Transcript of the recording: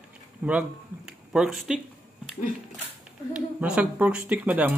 Murag pork stick. Murag pork stick, madam.